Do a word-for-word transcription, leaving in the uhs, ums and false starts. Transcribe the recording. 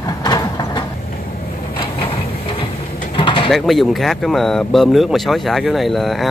Đất mấy vùng khác mà bơm nước mà xối xả kiểu này là.